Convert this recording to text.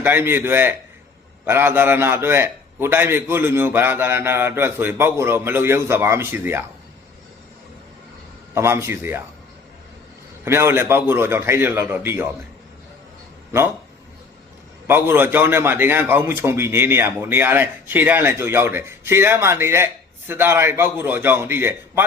တိုင်းပြည်အတွက် ဘာသာသာသနာအတွက် ကိုယ့်တိုင်းပြည် ကိုယ့်လူမျိုး ဘာသာသာသနာအတွက်ဆိုရင် ပေါက်ကိုယ်တော် မလုပ်ရဲဘူးဆိုတာ ဘာမှမရှိစေရအောင်။ ဘာမှမရှိစေရအောင်။ ခင်ဗျားတို့လည်း ပေါက်ကိုယ်တော်အကြောင်း ထိုက်တဲ့လောက်တော့ သိအောင်မယ်နော်။ ပေါက်ကိုယ်တော်ကျောင်းထဲမှာ သင်္ကန်းခေါင်းမြီးခြုံပြီး နေနေရမို့ နေရာတိုင်း ရှေ့တန်းလည်း ကျုပ်ရောက်တယ်။ ရှေ့တန်းမှာနေတဲ့ စစ်သားတိုင်း ပေါက်ကိုယ်တော်အကြောင်းကို သိတယ်။